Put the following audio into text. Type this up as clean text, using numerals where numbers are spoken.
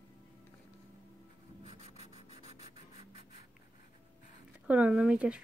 Hold on, let me just.